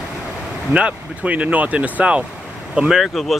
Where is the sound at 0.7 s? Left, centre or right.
Centre.